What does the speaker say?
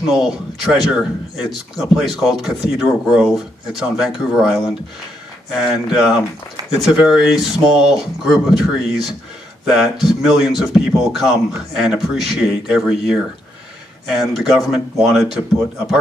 Treasure. It's a place called Cathedral Grove. It's on Vancouver Island. And it's a very small group of trees that millions of people come and appreciate every year. And the government wanted to put a park.